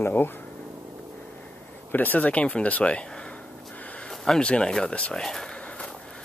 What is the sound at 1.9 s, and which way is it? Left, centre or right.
Speech, left.